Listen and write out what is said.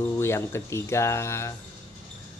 Yang ketiga.